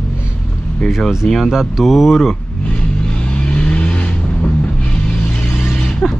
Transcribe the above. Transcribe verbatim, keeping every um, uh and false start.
Peugeotzinho anda duro.